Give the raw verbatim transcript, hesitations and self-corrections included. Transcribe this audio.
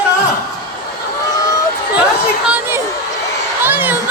다시. 아니 아니.